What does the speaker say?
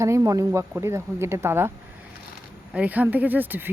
এখানেই morning walk করি। দেখো গেটে তালা, আর এখান থেকে জাস্ট।